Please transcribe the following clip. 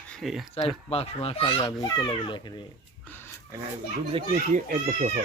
এই 4-5 মাস আগে আমি কলাগুলো এখানে জমিটা কিনেছি, এক বছর হয়।